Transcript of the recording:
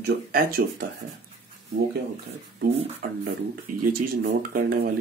जो h होता है वो क्या होता है, 2 अंडर रूट, ये चीज नोट करने वाली।